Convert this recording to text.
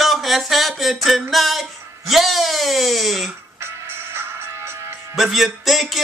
Has happened tonight. Yay! But if you think